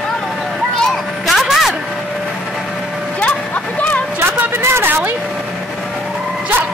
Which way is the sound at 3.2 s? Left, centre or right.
Left.